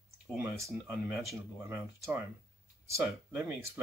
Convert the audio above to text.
Almost an unimaginable amount of time. So, let me explain.